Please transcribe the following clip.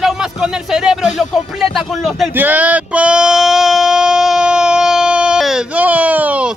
Traumas con el cerebro y lo completa con los del ¡Tiempo! 2.